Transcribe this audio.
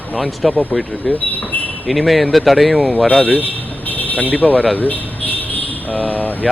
நான் ஸ்டாப்பாக போயிட்டுருக்கு. இனிமேல் எந்த தடையும் வராது, கண்டிப்பாக வராது.